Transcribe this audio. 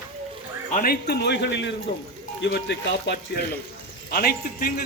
அனைத்து நோய்களிலிருந்தும் இவற்றை காப்பாற்றி அருளும். அனைத்து தீங்கு.